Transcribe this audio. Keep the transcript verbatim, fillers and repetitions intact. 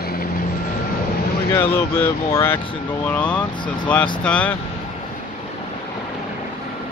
And we got a little bit more action going on since last time.